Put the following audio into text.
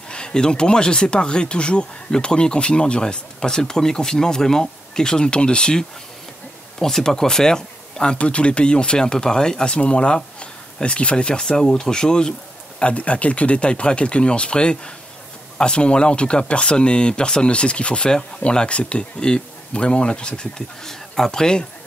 Et donc pour moi, je séparerai toujours le premier confinement du reste. Parce que le premier confinement, vraiment, quelque chose nous tombe dessus, on ne sait pas quoi faire. Un peu tous les pays ont fait un peu pareil. À ce moment-là, est-ce qu'il fallait faire ça ou autre chose? À quelques détails près, à quelques nuances près. À ce moment-là, en tout cas, personne ne sait ce qu'il faut faire. On l'a accepté. Et vraiment, on l'a tous accepté. Après,